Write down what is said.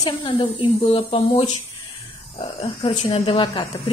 Надо им было помочь. Короче, на Делаката.